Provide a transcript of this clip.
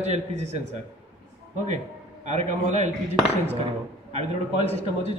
LPG sensor, okay. ଆର କାମ ହେଲା ଏଲପିଜିକୁ sense କରିବ। ଆ ଭିତରେ ଗୋଟେ କଏଲ୍ ସିଷ୍ଟମ୍ ଅଛି।